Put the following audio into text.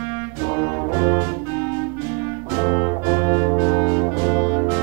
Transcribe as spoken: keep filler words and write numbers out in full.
(no speech)